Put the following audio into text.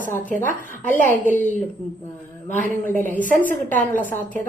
സാധ്യത, അല്ലെങ്കിൽ വാഹനങ്ങളുടെ ലൈസൻസ് കിട്ടാനുള്ള സാധ്യത.